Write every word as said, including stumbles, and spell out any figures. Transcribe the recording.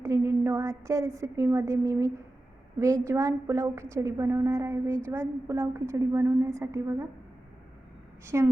मैत्रिणींनो, आजच्या रेसिपीमध्ये मी मी वेजवान पुलाव खिचडी बनवणार आहे. वेजवान पुलाव खिचडी बनवण्यासाठी बघा, शेंग.